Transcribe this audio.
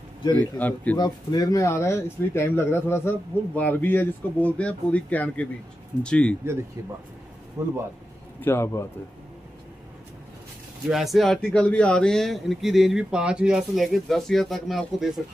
ये देखिए पूरा फ्लेयर में आ रहा है, इसलिए टाइम लग रहा है थोड़ा सा। फुल बारबी है जिसको बोलते हैं, पूरी कैन के बीच जी। ये देखिए बार, फुल बार, क्या बात है। जो ऐसे आर्टिकल भी आ रहे हैं, इनकी रेंज भी 5000 से लेकर 10,000 तक मैं आपको दे सकता।